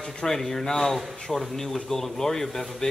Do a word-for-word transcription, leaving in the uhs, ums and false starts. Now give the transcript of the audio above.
Your training, you're now sort of new with Golden Glory. You have a big